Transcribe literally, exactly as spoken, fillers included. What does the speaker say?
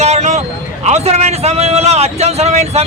కారణం అవసరమైన సమయంలో, అత్యవసరమైన సమయం.